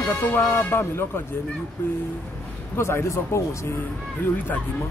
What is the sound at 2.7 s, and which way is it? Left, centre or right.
Speech, left.